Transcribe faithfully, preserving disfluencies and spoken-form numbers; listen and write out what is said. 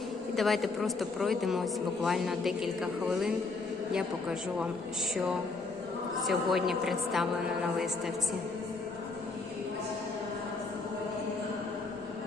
І давайте просто пройдемось буквально декілька хвилин. Я покажу вам, що сьогодні представлено на виставці.